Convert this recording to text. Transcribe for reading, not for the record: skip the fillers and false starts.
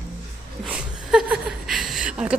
Arka.